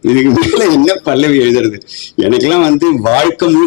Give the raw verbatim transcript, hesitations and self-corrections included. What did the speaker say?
இதுக்கு மேல என்ன பல்லவி எழுதுறது? எனக்கெல்லாம் வந்து வாழ்க்கை முழுக்க.